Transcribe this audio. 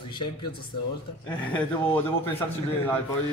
Di Champions stavolta? Devo pensarci bene, dai, poi.